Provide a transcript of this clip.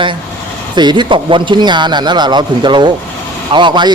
สีที่ตกบนชิ้นงานน่ะนั่นแหละเราถึงจะรู้ เอาออกมาอีก